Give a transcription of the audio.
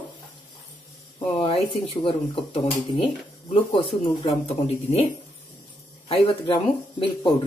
Icing sugar 1 cup ತೊಗೊಂಡಿದ್ದೀನಿ. Glucose 100 gram ತೊಗೊಂಡಿದ್ದೀನಿ. 50 gram milk powder.